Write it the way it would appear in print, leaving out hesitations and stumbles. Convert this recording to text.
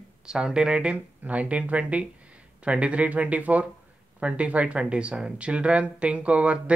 17, 18, 19, 20, 23, 24, 25, 27. Children, think over